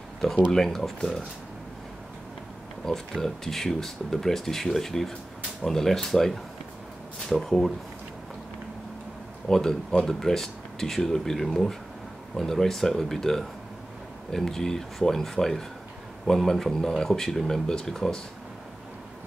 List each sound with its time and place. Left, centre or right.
0.5 s speech: centre
2.8 s speech: centre
7.4 s speech: centre
9.5 s speech: centre